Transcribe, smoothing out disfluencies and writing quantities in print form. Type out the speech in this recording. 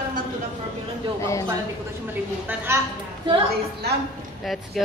Naman to ng perfume ng jowa ko para di ko na siya malimutan. Ah, 2 days lang. Let's go.